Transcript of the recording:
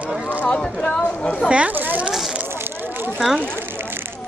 Se. Ikke sant?